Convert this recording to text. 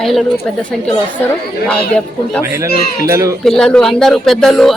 మహిళలు పెద్ద సంఖ్యలో వస్తారు, బాగా జరుపుకుంటాం. పిల్లలు అందరూ, పెద్దలు.